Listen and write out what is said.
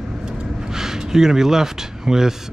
You're going to be left with